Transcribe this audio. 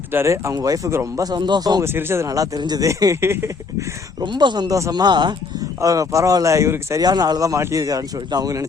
அவங்க ஒய்ஃபுக்கு ரொம்ப சந்தோஷம். அவங்க சிரிச்சது நல்லா தெரிஞ்சது. ரொம்ப சந்தோஷமா அவங்க பரவாயில்ல, இவருக்கு சரியான ஆள் தான் மாட்டியிருக்காருன்னு சொல்லிட்டு அவங்க நினைச்சு.